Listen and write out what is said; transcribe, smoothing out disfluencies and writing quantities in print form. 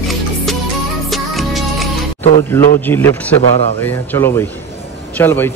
तो लो जी लिफ्ट से बाहर आ गए हैं। चलो भाई, चल भाई।